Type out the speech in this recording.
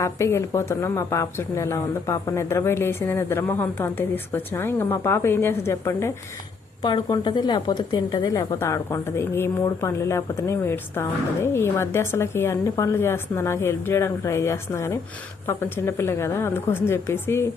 హ్యాపీగా వెళ్ళిపోతున్నాం. మా పాప చుట్టూ ఎలా ఉందో, పాప నిద్రపోయి లేచింది, నిద్రమొహంతో అంతే తీసుకొచ్చిన. ఇంకా మా పాప ఏం చేస్తుంది చెప్పండి, పడుకుంటుంది, లేకపోతే తింటుంది, లేకపోతే ఆడుకుంటుంది. ఇంక ఈ మూడు పనులు లేకపోతేనే ఏడుస్తూ ఉంటుంది. ఈ మధ్య అసలుకి అన్ని పనులు చేస్తున్నా, నాకు హెల్ప్ చేయడానికి ట్రై చేస్తున్నా, కానీ పాపం చిన్నపిల్ల కదా, అందుకోసం చెప్పేసి.